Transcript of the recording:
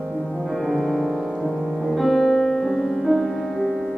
(no speech)